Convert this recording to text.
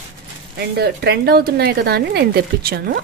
And trend అవుతున్నాయి కదా అని నేను తెప్పించాను.